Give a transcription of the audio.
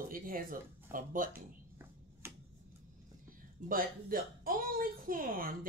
It has a button. But the only qualm